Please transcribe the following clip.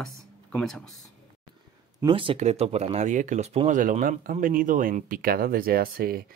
Comenzamos. No es secreto para nadie que los Pumas de la UNAM han venido en picada desde hace